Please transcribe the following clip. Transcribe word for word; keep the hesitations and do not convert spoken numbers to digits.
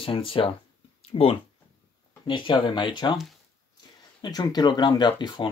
Esențial. Bun. Deci ce avem aici? Deci un kilogram de apifon.